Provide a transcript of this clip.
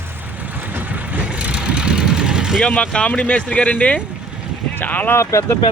ఇక మా కామెడీ మేస్త్రి గారండి, చాలా పెద్ద పెద్ద.